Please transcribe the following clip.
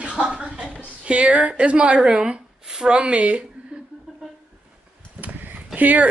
Here is my room from me. Here